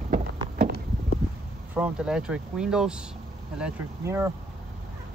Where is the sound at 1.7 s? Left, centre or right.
Centre.